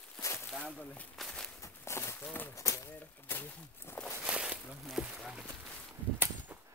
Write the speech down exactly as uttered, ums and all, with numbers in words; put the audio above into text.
Dándole como todos los poderes, como dicen los mexicanos.